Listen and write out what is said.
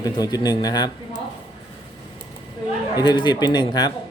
เป็น 0.1 นะครับ hysteresis เป็น 1 ครับ